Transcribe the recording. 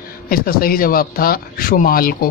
इसका सही जवाब था शुमाल को।